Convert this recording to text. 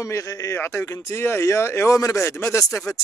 يعطيوك انت هي. ايوا من بعد ماذا استفدت؟